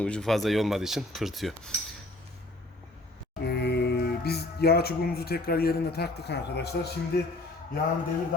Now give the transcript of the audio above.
Ucu fazla iyi olmadığı için pırtıyor. Biz yağ çubuğumuzu tekrar yerine taktık arkadaşlar. Şimdi yağın devir